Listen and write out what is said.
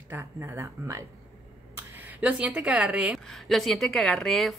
Está nada mal. Lo siguiente que agarré.